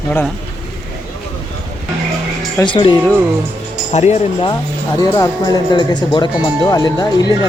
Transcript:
ನೋಡೋಣ ಫ್ರೆಂಡ್ಸ್. ನೋಡಿ, ಇದು ಹರಿಹರಿಂದ, ಹರಿಹರ ಹರಪನಹಳ್ಳಿ ಅಂತೇಳಿ ಕೇಸಿ ಬೋರ್ಡ್ ಹಾಕೊಂಬಂದು ಅಲ್ಲಿಂದ ಇಲ್ಲಿಂದ.